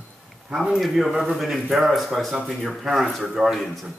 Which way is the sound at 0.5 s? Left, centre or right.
Centre.